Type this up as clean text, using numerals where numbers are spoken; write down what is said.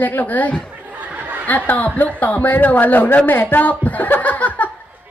ล็กลูกเอ้ย อ่ะตอบลูกตอบ ไม่รู้ว่าลูกหรือแม่ตอบ ตอบว่า